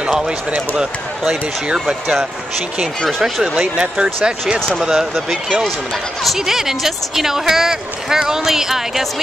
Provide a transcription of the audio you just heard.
Always been able to play this year, but she came through, especially late in that third set. She had some of the big kills in the match. She did, and just, you know, her only, I guess,